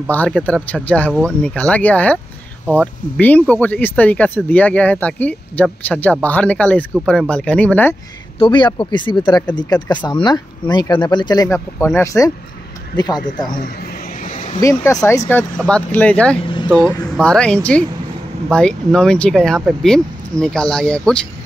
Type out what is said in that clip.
बाहर की तरफ छज्जा है वो निकाला गया है और बीम को कुछ इस तरीक़ा से दिया गया है ताकि जब छज्जा बाहर निकाले, इसके ऊपर में बालकनी बनाए तो भी आपको किसी भी तरह का दिक्कत का सामना नहीं करना पड़े। चलिए मैं आपको कॉर्नर से दिखा देता हूँ। बीम का साइज़ का बात कर ले जाए तो 12 इंची बाई 9 इंची का यहाँ पे बीम निकाला गया कुछ।